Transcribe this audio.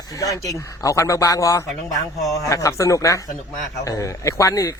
สุดยอดจริง เอาควันบางๆพอ ควันบางๆพอครับ แต่ขับสนุกนะ สนุกมากครับ เออไอ้ควันนี่